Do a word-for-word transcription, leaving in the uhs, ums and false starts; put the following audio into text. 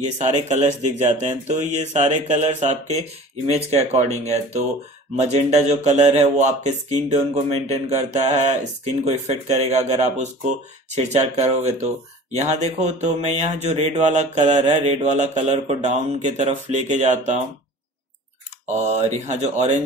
ये सारे कलर्स दिख जाते हैं। तो ये सारे कलर्स आपके इमेज के अकॉर्डिंग है। तो मजेंटा जो कलर है वो आपके स्किन टोन को मेंटेन करता है, स्किन को इफेक्ट करेगा अगर आप उसको छेड़छाड़ करोगे तो। यहाँ देखो तो मैं यहाँ जो रेड वाला कलर है, रेड वाला कलर को डाउन के तरफ लेके जाता हूँ और यहाँ जो ऑरेंज।